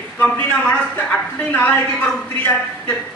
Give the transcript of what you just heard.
કંપનીના માણસ કે આટલી નાલાયકી પર ઉતરી જાય કે.